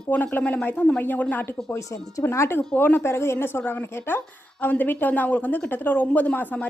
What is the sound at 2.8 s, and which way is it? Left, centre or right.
Speech, left.